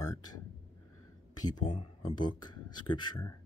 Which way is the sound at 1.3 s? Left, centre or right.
Centre.